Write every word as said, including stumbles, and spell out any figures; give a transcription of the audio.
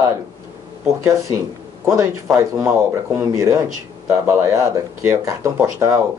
Porque assim, quando a gente faz uma obra como o Mirante da Balaiada, que é o cartão postal,